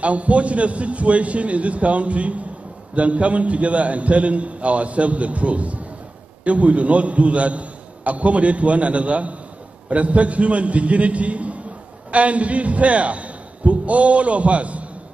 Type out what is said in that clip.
Unfortunate situation in this country than coming together and telling ourselves the truth. If we do not do that, accommodate one another, respect human dignity, and be fair to all of us.